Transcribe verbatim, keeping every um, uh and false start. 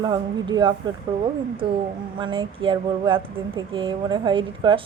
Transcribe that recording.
Long video upload করব, কিন্তু মানে কি আর বলবো, এতদিন থেকে মনে হয় এডিট করার।